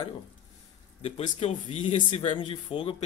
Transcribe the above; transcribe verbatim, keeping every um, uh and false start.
Depois que eu vi esse verme de fogo, eu